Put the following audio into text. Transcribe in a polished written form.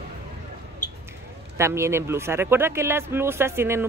También en blusa. Recuerda que las blusas tienen un